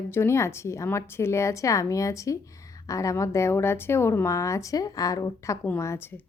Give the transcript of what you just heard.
একজনই আছি। আমার ছেলে আছে, আমি আছি, আর আমার দেওর আছে, ওর মা আছে, আর ওর ঠাকুমা আছে।